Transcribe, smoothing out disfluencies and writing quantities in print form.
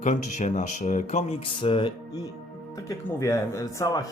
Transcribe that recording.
Kończy się nasz komiks i tak jak mówię, cała